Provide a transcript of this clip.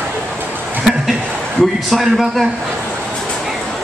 Were you excited about that?